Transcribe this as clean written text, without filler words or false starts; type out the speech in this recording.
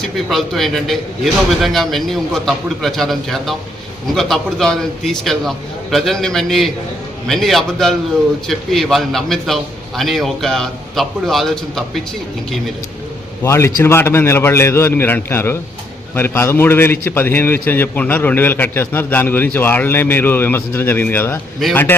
YCP ప్రభుత్వం ఏంటంటే ఏదో విధంగా మెన్ని ఇంకో తప్పుడు ప్రచారం చేద్దాం, ఇంకో తప్పుడు ద్వారా తీసుకెళ్దాం, ప్రజల్ని మెన్ని మెన్ని అబద్ధాలు చెప్పి వాళ్ళని నమ్మిద్దాం అనే ఒక తప్పుడు ఆలోచన తప్పించి ఇంకేమీ లేదు. వాళ్ళు ఇచ్చిన మాట మీద నిలబడలేదు అని మీరు అంటున్నారు. మరి 13,000 ఇచ్చి 15,000 ఇచ్చి అని చెప్పుకుంటున్నారు, 2,000 కట్ చేస్తున్నారు. దాని గురించి వాళ్ళనే మీరు విమర్శించడం జరిగింది కదా. అంటే.